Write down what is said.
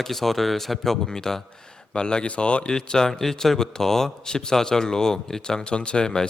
말라기서를 살펴봅니다. 말라기서 1장 1절부터 14절로 1장 전체 말씀.